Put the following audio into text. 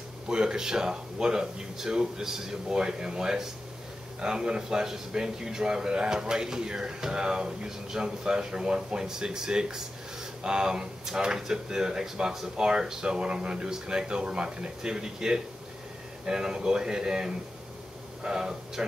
Booyakasha, what up YouTube? This is your boy M West. I'm going to flash this BenQ driver that I have right here using Jungle Flasher 1.66. I already took the Xbox apart, so what I'm going to do is connect over my connectivity kit, and then I'm going to go ahead and turn